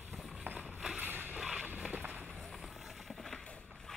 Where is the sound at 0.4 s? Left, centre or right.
Right.